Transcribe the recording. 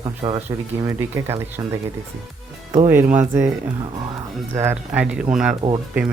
এখন সরাসরি গেমে ঢুকে কালেকশন দেখাইতেছি। তো এর মাঝে যার আইডির ওনার ওর পেমেন্ট।